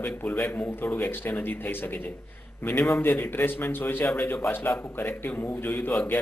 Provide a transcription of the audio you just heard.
એક pullback move થોડુંક extend હજી થઈ શકે છે. મિનિમમ જે રિટ્રેસમેન્ટ હોય છે, આપણે જો પાછલા આખું કરેક્ટિવ મૂવ જોઈએ તો 11.